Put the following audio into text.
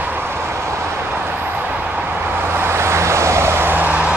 (no speech)